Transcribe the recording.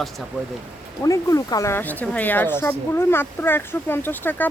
আসছে আপু, এই দেখেন। অনেকগুলো কালার আসছে ভাইয়া, আর সবগুলোই মাত্র 150 টাকা।